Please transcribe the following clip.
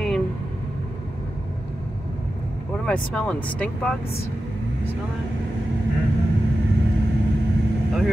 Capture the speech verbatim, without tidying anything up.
What am I smelling? Stink bugs? You smell that? Mm-hmm. Oh, here.